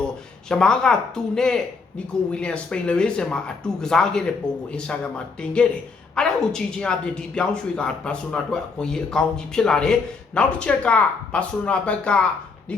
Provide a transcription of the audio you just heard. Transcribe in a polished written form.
ယမားကသူနဲ့နီကိုဝီလီယံစပိန်လက်ရွေးစင်မှာအတူကစားခဲ့တဲ့ပုံကို Instagram မှာတင်ခဲ့တယ်။အဲ့ဒါကိုကြည့်ခြင်းအပြင်ဒီပြောင်းရွှေ့ကဘာစီလိုနာအတွက်အခွင့်အရေးအကောင်းကြီးဖြစ်လာတယ်။နောက်တစ်ချက်ကဘာစီလိုနာဘက်ကနီ